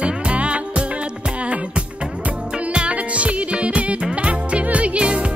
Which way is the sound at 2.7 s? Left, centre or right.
Right.